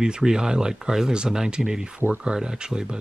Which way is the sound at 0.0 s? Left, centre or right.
Centre.